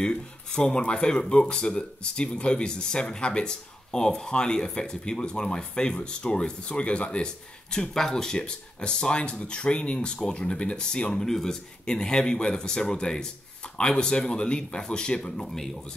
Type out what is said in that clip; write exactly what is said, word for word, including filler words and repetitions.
From one of my favorite books, uh, the Stephen Covey's The Seven Habits of Highly Effective People. It's one of my favorite stories. The story goes like this. Two battleships assigned to the training squadron have been at sea on maneuvers in heavy weather for several days. I was serving on the lead battleship, but not me, obviously.